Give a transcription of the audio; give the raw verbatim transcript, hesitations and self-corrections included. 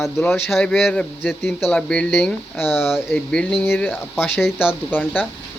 দুলাল সাহেবের যে তিনতলা বিল্ডিং, এই বিল্ডিংয়ের পাশেই তার দোকানটা।